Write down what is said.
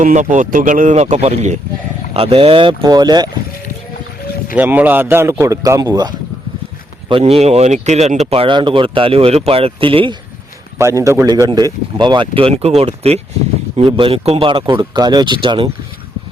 പോത്തുകൾ എന്നൊക്കെ പറയില്ലേ, അതേപോലെ നമ്മൾ അതാണ് കൊടുക്കാൻ പോവുക. അപ്പം ഇനി ഓനിക്ക് രണ്ട് പഴാണ്ട് കൊടുത്താൽ ഒരു പഴത്തിൽ പനിന്റെ ഗുളികണ്ട്. അപ്പം മറ്റോനിക്ക് കൊടുത്ത് ഇനി ഇവനിക്കും പാടെ കൊടുക്കാലോ വെച്ചിട്ടാണ്.